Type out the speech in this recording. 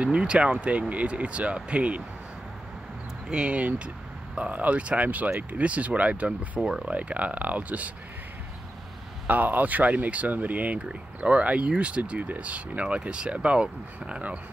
The Newtown thing, it's a pain. And other times, like, this is what I've done before. Like, I'll try to make somebody angry. Or I used to do this, you know, like I said, about, I don't know,